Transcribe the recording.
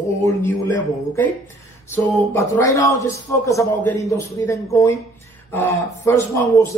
Whole new level, okay? So, but right now, just focus about getting those rhythm going. First one was